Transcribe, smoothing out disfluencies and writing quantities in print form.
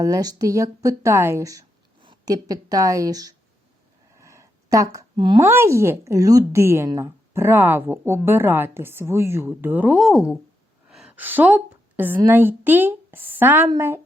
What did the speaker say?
Але ж ти як питаєш? Ти питаєш, так має людина право обирати свою дорогу, щоб знайти саме